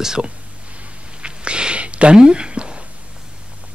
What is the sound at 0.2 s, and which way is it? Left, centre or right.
Speech, right.